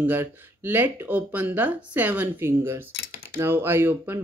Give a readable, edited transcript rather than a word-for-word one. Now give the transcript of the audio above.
Let open the 7 fingers. Now I open.